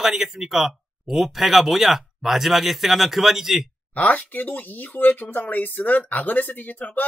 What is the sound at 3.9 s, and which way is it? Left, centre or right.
Speech, left.